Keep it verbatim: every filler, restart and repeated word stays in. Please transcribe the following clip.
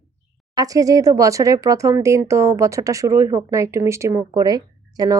আজকে যেহেতু বছরের প্রথম দিন, তো বছরটা শুরুই হোক না একটু মিষ্টি মুখ করে, যেন।